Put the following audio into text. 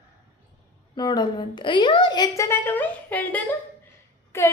ನೋಡಲ್ವಂತೆ. ಅಯ್ಯೋ, ಎಷ್ಟು ಚೆನ್ನಾಗವೆ ಎರಡೂ.